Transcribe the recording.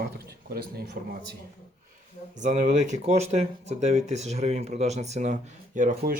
Багато корисної інформації. За невеликі кошти, це 9 тисяч гривень продажна ціна, я рахую,